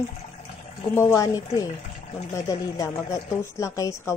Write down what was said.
Gumawa nito eh. Madali lang. Mag-toast lang kayo sa